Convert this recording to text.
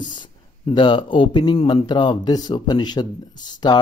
The opening mantra of this Upanishad starts